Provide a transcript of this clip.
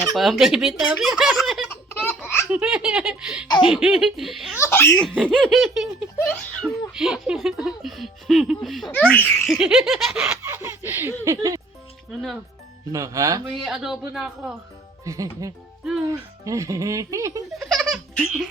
Pa, baby Toby. Ano? No, ha? May adobo na ako.